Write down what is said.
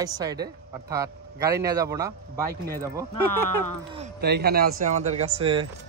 সাইডে, অর্থাৎ গাড়ি নিয়ে যাব না, বাইক নিয়ে যাব। তো এখানে আছে আমাদের কাছে।